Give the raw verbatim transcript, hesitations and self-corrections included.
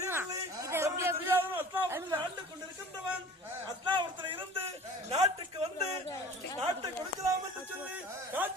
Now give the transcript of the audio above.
இல்லை. தம்பி துரியோதனன் அஸ்தினாபுரத்தில் ஆண்டு கொண்டிருக்கின்றவன் அஸ்தினாபுரத்தில் இருந்து நாட்டுக்கு வந்து நாட்டை கொடுக்கலாம் என்று சொல்லி.